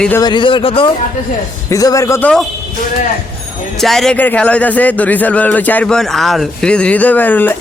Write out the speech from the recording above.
হৃদয় ভাইয়ের কত? হৃদয় ভাইয়ের কত? 4-1-এর খেলা হইতাছে। তো রিসাল ভাই হলো 4 পয়েন্ট আর হৃদয় ভাই হলো।